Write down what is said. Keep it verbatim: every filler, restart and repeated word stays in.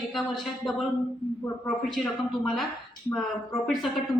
एका वर्षात डबल प्रॉफिटची रक्कम तुम्हाला प्रॉफिट सकट.